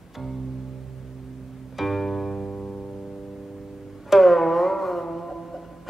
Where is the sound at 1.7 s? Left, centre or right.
Centre.